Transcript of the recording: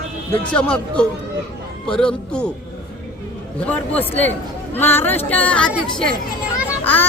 भिक्षा मागतो, परंतु भोसले, महाराष्ट्र अध्यक्ष.